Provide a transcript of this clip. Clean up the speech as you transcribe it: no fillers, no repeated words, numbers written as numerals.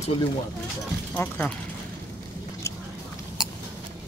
Only one inside. Okay.